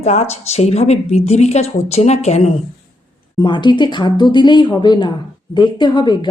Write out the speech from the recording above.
গাছ সেইভাবে বৃদ্ধি বিকাশ হচ্ছে না কেন? মাটিতে খাদ্য দিলেই হবে না, দেখতে হবে।